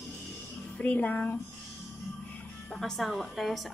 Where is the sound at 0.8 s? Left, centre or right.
Left.